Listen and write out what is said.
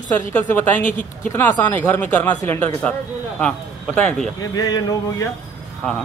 Surgical से बताएंगे कि कितना आसान है घर में करना सिलेंडर के साथ। हाँ बताएं भैया। ये भैया ये नोब हो गया। हाँ।